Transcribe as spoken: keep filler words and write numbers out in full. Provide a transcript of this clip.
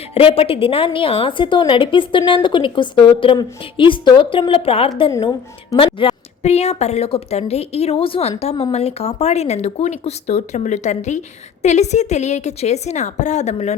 రేపటి దినాన్ని ఆశతో నడిపిస్తున్నందుకు నీకు స్తోత్రం. ఈ స్తోత్రముల ప్రార్థనను మన ప్రియా పరలోకపు తండ్రి, ఈ రోజు అంతా మమ్మల్ని కాపాడినందుకు నీకు స్తోత్రములు తండ్రి. తెలిసి తెలియక చేసిన అపరాధములను.